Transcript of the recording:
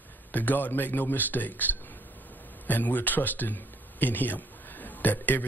That God make no mistakes, and we're trusting in him that every